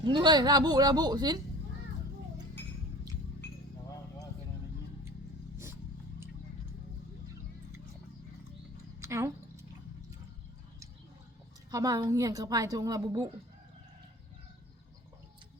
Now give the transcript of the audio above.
มึงดูเฮ้ยลาบุลาบุสิน เอ้า เขามาโรงเรียนเขาพายทงลาบูบุ